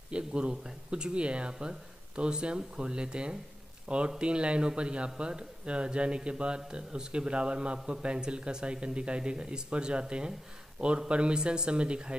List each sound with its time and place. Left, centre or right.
0.1 s a man's voice: centre